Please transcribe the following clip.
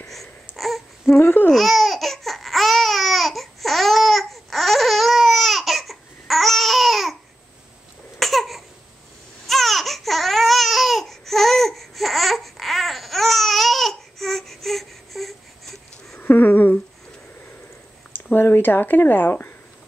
Ooh. What are we talking about?